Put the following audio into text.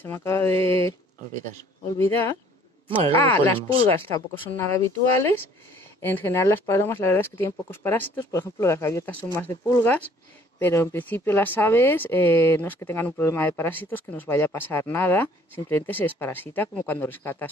Se me acaba de olvidar. Olvidar. Bueno, luego Las pulgas tampoco son nada habituales. En general las palomas la verdad es que tienen pocos parásitos. Por ejemplo, las gaviotas son más de pulgas, pero en principio las aves no es que tengan un problema de parásitos que nos vaya a pasar nada, simplemente se desparasita como cuando rescatas.